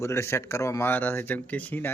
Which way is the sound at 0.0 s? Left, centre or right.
Centre.